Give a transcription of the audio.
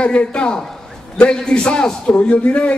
Precarietà, del disastro, io direi.